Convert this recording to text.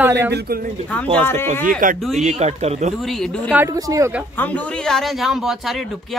बिल्कुल नहीं, हम जा रहे हैं। ये काट कर दो। डूरी डूरी काट कुछ नहीं होगा। हम डूरी जा रहे हैं जहाँ हम बहुत सारी डुबकियाँ।